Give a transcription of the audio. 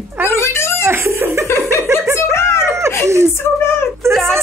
What are we doing? It's so bad. It's so bad. This